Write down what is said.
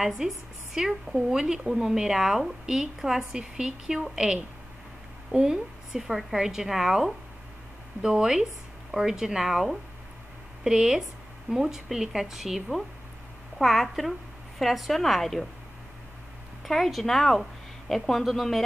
Circule o numeral e classifique-o em 1, se for cardinal, 2, ordinal, 3, multiplicativo, 4, fracionário. Cardinal é quando o numeral